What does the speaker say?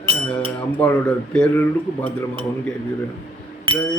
அம்பாளோட பேரருளுக்கு பாத்திரமாகணும்னு கேட்கிறேன்.